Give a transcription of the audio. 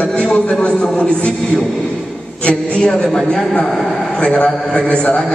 De nuestro municipio, que el día de mañana regresarán.